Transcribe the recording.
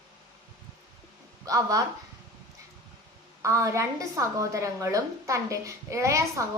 അവർ ആ രണ്ട് സഹോദരങ്ങളും തന്റെ ഇളയ.